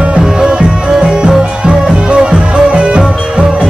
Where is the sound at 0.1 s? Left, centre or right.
Right.